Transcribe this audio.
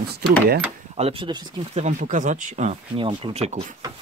Struwie, ale przede wszystkim chcę Wam pokazać... A, nie mam kluczyków.